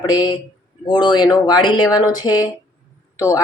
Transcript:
આપણે ગોળો એનો વાળી લેવાનો છે. તો.